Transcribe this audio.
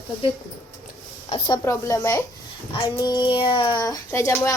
आता देत नाही. असा प्रॉब्लेम आहे आणि त्याच्यामुळे.